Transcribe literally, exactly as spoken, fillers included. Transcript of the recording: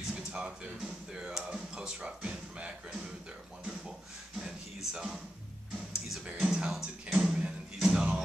Guitar. They're they're a post-rock band from Akron. Who they're wonderful, and he's um, he's a very talented cameraman, and he's done all.